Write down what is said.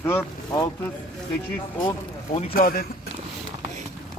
4, 6, 8, 10, 12 adet.